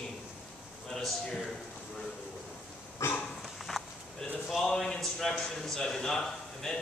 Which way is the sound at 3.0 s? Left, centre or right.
Left.